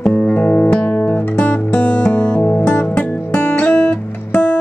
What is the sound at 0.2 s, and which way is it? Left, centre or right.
Music, left.